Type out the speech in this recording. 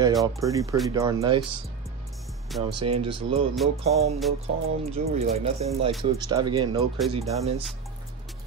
Yeah, y'all, pretty darn nice. You know what I'm saying? Just a little calm jewelry. Like nothing like too extravagant, no crazy diamonds.